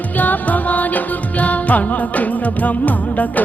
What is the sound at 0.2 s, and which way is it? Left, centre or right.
Music, left.